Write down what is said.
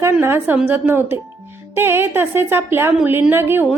समजत नव्हते. ते तसेच आपल्या मुलींना घेऊन.